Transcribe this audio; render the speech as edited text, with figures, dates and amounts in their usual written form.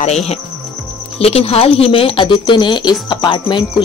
रहे हैं। लेकिन हाल ही में आदित्य ने इस अपार्टमेंट को